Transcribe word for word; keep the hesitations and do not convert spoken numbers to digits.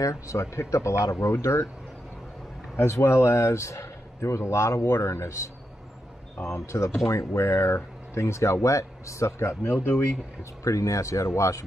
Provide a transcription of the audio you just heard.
So I picked up a lot of road dirt, as well as there was a lot of water in this, um, to the point where things got wet, stuff got mildewy. It's pretty nasty. I had to wash.